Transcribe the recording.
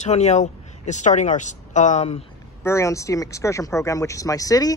Antonio is starting our very own STEAM excursion program, which is MyCiTi.